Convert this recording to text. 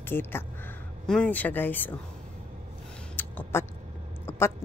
Kita. Mo siya, guys, oh. Upat upat.